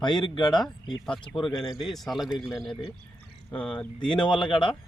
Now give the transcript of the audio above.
పైరుకి కూడా ఈ పచ్చ పురుగు అనేది, సలదిగులు అనేది దీనివల్ల కూడా.